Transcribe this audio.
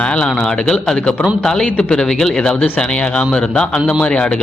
மேலான ஆடுகள், அதுக்கப்புறம் தலைத்து பிறவிகள் ஏதாவது சினையாகாம இருந்தா அந்த மாதிரி ஆடுகள்.